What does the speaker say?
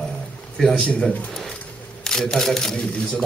非常兴奋，因为大家可能已经知道。